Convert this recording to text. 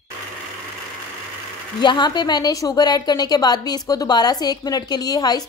यहाँ पे मैंने शुगर ऐड करने के बाद भी इसको दोबारा से 1 मिनट के लिए हाई।